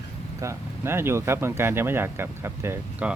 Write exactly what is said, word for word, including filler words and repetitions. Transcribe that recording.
ก็น่าอยู่ครับเมืองกาญจน์ยังไม่อยากกลับครับ แต่ก็